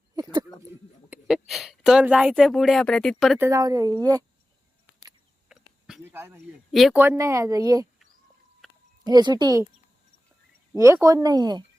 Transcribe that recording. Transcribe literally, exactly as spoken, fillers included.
चल, जायचंय पुढे आपल्या, तिथपर्यंत जाऊ दे. ये. ये कोण नाही आज. ये, ये सुटी, ये कोण नाही है.